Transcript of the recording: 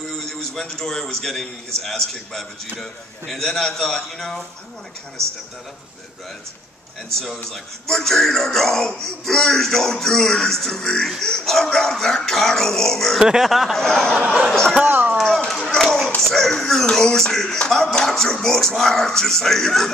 It was when Dodoria was getting his ass kicked by Vegeta, and then I thought, you know, I want to kind of step that up a bit, right? And so it was like, Vegeta, no! Please don't do this to me! I'm not that kind of woman! No, no, save me, Rosie! I bought your books, why aren't you saving